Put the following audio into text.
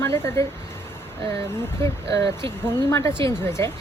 তাদের মুখের ঠিক ভঙ্গিমাটা চেঞ্জ হয়ে যায়।